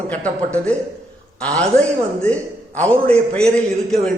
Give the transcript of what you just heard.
கட்டப்பட்டது. அதை அவருடைய பெயரில் இருக்க வேண்டும்.